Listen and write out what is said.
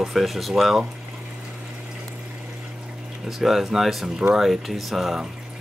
Fish as well. This guy is nice and bright. He's